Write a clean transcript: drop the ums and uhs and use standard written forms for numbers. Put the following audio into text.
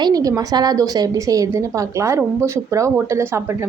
இன்றைக்கி மசாலா தோசை எப்படி செய்யறதுன்னு பார்க்கலாம். ரொம்ப சூப்பராக ஹோட்டலில் சாப்பிட்ற.